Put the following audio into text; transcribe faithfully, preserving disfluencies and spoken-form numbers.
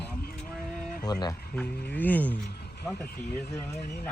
พุ่นน่ะเฮ้ย น้องแต่สีซื้อนี่